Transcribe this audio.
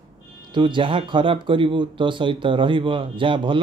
ତୁ ଯାହା ଖରାପ କରିବୁ ତୋ ସହିତ ରହିବ, ଯାହା ଭଲ।